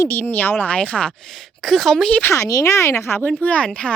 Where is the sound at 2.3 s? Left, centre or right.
Left.